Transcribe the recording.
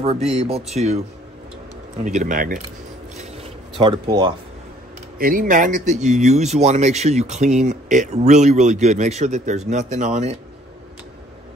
Be able to, let me get a magnet. It's hard to pull off. Any magnet that you use, you want to make sure you clean it really, really good. Make sure that there's nothing on it.